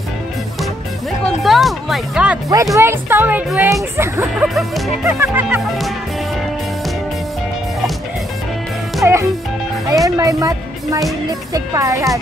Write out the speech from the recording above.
May condom! Oh my God! With wings to, with wings. Ayan, may lipstick pa. Ayan.